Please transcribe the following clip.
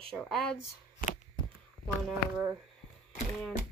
Show ads whenever, and.